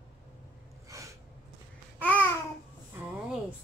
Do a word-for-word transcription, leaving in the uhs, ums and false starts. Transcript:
Nice.